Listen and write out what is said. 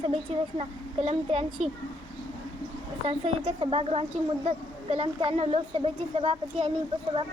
सभेची रचना कलम 83. संसदेच्या सभागृहांची मुदत कलम 93. लोकसभेचे सभापती आणि उपसभापती.